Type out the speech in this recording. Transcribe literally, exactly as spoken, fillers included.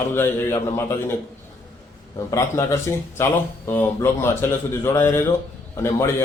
જાય એવી આપણે માતાજીને પ્રાર્થના કરશી. ચાલો, તો બ્લોગમાં છેલ્લે સુધી જોડાઈ રહેજો અને મળીએ.